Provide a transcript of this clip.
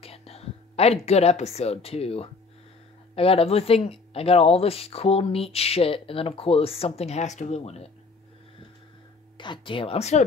I had a good episode, too. I got everything, I got all this cool, neat shit, and then, of course, something has to ruin it. God damn, I'm starting.